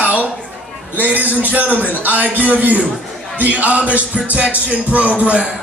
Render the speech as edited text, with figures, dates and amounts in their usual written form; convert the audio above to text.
Now, ladies and gentlemen, I give you the Amish Protection Program.